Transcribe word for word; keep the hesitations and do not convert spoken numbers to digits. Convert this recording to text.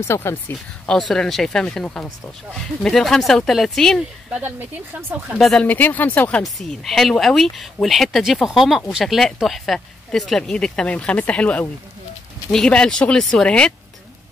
وخمسين. آه sorry، أنا شايفاها مئتين وخمستاشر، مئتين وخمسة وتلاتين. بدل مئتين وخمسة وخمسين. بدل مئتين وخمسة وخمسين. حلو قوي، والحتة دي فخامة وشكلها تحفة. تسلم إيدك. تمام، خامتها حلوة قوي. نيجي بقى لشغل السواريهات.